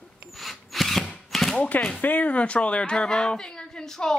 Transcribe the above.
Okay, finger control there, Turbo. I have finger control.